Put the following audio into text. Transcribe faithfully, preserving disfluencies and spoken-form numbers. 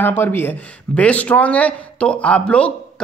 पर भी है, बेस स्ट्रांग है, तो आप लोग।